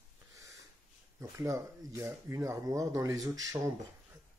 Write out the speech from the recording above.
Donc là, il y a une armoire. Dans les autres chambres,